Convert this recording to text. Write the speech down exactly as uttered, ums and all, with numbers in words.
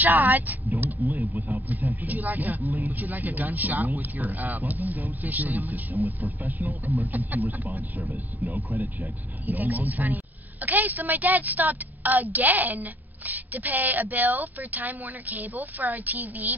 Shot. Don't live without protection. Would you like a Would you like a gunshot with your uh, fish sandwich? System with professional emergency response service. No credit checks. no He thinks he's funny. Okay, so my dad stopped again to pay a bill for Time Warner Cable for our T V.